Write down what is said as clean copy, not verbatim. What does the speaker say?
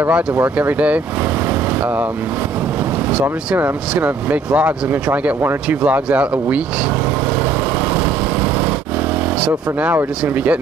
I ride to work every day. So I'm just gonna make vlogs. I'm gonna try and get one or two vlogs out a week. So for now, we're just gonna be getting